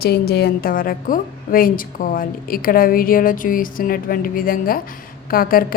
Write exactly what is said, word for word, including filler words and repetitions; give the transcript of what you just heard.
Change అయ్యేంత వరకు వేయించుకోవాలి. ఇక్కడ వీడియోలో చూపిస్తున్నటువంటి విధంగా కాకరకాయ.